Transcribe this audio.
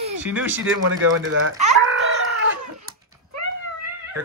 She knew she didn't want to go into that. Here